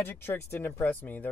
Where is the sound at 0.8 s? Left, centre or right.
Left.